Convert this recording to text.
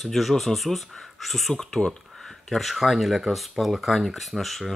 De jos în sus și se suc tot. Chiar și hainele, că spală haine, că și.